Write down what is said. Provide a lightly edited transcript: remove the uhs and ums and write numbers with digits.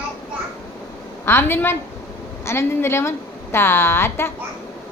ఆమ్ తినమన్, అన్నం తిందులేమన్ తాత.